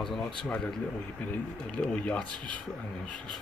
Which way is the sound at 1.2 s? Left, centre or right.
Left.